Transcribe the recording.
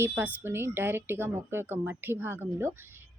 ఈ పసుపుని డైరెక్ట్గా మొక్క యొక్క మట్టి భాగంలో.